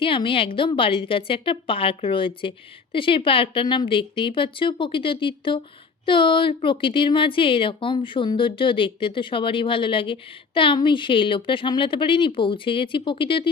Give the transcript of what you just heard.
আমি একদম বাড়ির কাছে একটা পার্ক রয়েছে, তো সেই পার্কটার নাম দেখতেই পাচ্ছ প্রকৃত তীর্থ। তো প্রকৃতির মাঝে এরকম সৌন্দর্য দেখতে তো সবারই ভালো লাগে। তা আমি সেই লোভটা সামলাতে পারিনি, পৌঁছে গেছি প্রকৃত।